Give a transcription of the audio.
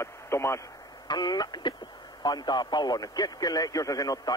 Thomas antaa pallon keskelle, jossa sen ottaa.